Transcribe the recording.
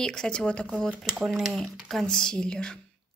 И, кстати, вот такой вот прикольный консилер.